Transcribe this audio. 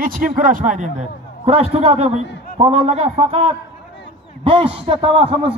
Hech kim kurashmaydi endi. Kurash tugadi. Polvonlarga faqat 5 ta tavaqimiz.